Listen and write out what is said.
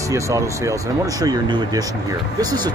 CS Auto Sales, and I want to show you your new addition here. This is a